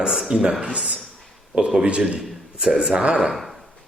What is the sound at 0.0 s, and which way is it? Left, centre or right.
Speech, right.